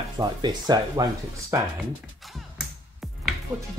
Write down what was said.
Like this so it won't expand. What you